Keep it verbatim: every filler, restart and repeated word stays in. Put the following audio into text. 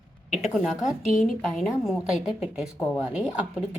పెట్టుకున్నాక దీనిపైన మూత అయితే పెట్టేసుకోవాలి. అప్పుడు.